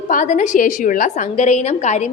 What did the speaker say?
ഉൽപാദനശേഷിയുള്ള സങ്കരയിനം.